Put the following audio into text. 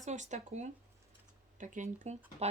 Ось таку такеньку.